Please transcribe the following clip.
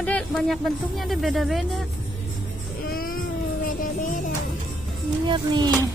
Dek, banyak bentuknya deh, beda-beda. Beda-beda. Lihat nih.